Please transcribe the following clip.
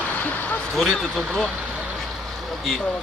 Творити добро і.